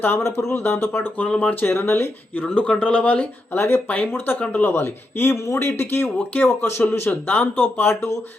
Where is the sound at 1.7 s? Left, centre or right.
Left.